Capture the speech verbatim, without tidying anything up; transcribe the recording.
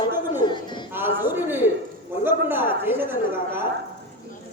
ఆ సూర్యుని మొలవకుండా చేసేదను గాక.